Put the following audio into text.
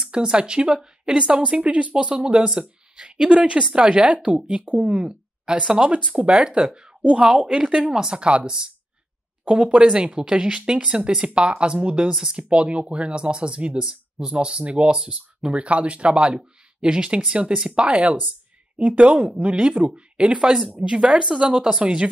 Cansativa, eles estavam sempre dispostos à mudança. E durante esse trajeto e com essa nova descoberta, o Hal ele teve umas sacadas. Como, por exemplo, que a gente tem que se antecipar às mudanças que podem ocorrer nas nossas vidas, nos nossos negócios, no mercado de trabalho. E a gente tem que se antecipar a elas. Então, no livro, ele faz diversas anotações,